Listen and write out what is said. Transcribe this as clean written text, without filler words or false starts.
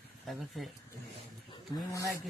তাই বলছে তুমি মনে হয়।